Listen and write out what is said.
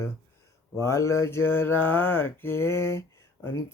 વાલ જ રાખે. અંત.